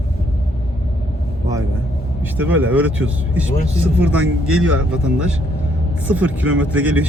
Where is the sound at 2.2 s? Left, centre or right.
Centre.